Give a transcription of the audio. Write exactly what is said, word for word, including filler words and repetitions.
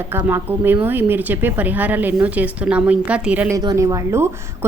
అక్క మాకు, మేము మీరు చెప్పే పరిహారాలు ఎన్నో చేస్తున్నాము, ఇంకా తీరలేదు అనేవాళ్ళు.